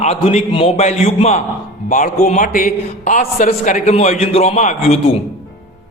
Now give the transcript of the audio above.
આધુનિક મોબાઈલ યુગમાં બાળકો માટે આ સરસ કાર્યક્રમનું આયોજન કરવામાં આવ્યું હતું.